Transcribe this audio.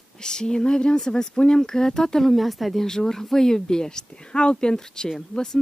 Și noi vrem să vă spunem că toată lumea asta din jur vă iubește. Au pentru ce. Vă sunt